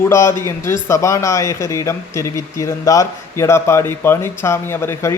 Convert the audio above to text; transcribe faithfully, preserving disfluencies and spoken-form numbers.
கூடாது என்று சபாநாயகரிடம் தெரிவித்திருந்தார் எடப்பாடி பழனிசாமி அவர்கள்.